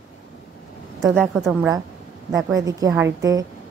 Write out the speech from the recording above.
তো দেখো তোমরা, দেখো এদিকে হাঁড়িতে।